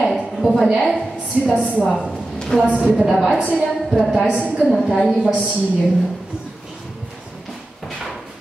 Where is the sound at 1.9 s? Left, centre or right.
Centre.